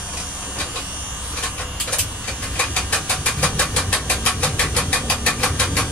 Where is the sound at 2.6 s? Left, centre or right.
Left.